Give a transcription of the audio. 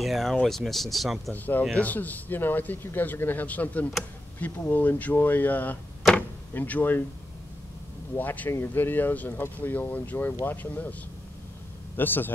Yeah, always missing something. So this is, you know, I think you guys are going to have something people will enjoy watching your videos, and hopefully you'll enjoy watching this. This is